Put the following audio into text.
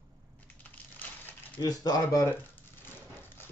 You just thought about it.